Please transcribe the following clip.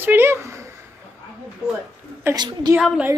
Video? What? Do you have a lighter?